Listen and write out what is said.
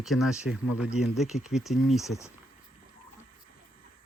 Такі наші молоді індики, квітень місяць.